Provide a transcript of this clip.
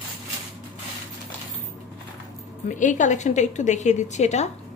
আমি এই কালেকশনটা একটু দেখিয়ে দিচ্ছি। এটা।